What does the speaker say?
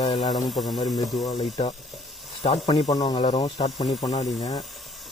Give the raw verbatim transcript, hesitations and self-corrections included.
எல்லா இடமும் போடுற மாதிரி மெதுவாக லைட்டாக ஸ்டார்ட் பண்ணி பண்ணுவாங்க எல்லோரும். ஸ்டார்ட் பண்ணி பண்ணாதீங்க.